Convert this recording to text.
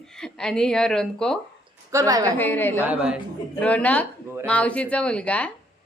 आणि ह्यो रोनको. कर बाय बाय. खंय राहिलो? Bye bye. Ronak मावशीचा मुलगा.